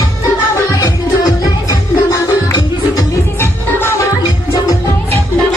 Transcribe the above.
సందమామ, ఏడు జాములై సందమామ. కురిసి కురిసి సందమామ, ఏడు జాములై.